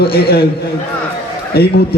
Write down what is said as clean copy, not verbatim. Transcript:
এই মুহূর্তে।